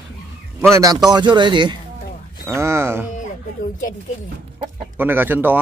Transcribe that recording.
Con này đàn to trước đấy gì? À. Con này gà chân to.